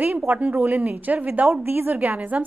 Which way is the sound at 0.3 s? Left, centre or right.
Right.